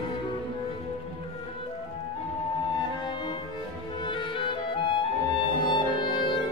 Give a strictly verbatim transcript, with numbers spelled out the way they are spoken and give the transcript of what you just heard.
(no speech)